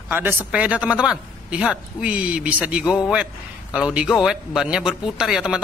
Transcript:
Ada sepeda teman-teman. Lihat, wih, bisa digowet. Kalau digowet, bannya berputar ya teman-teman.